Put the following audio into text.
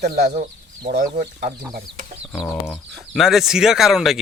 তেল বড় হইব 8 দিন বাড়ি। ও না রে, সিরার কারণটা কি?